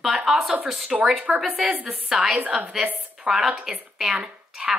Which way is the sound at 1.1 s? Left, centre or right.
Right.